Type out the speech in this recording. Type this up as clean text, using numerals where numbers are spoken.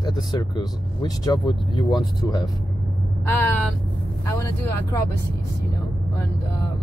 At the circus, which job would you want to have? I want to do acrobacies, you know, and.